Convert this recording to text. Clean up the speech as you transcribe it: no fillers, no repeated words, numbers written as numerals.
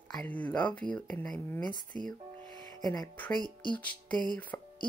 I love you and I miss you. And I pray each day for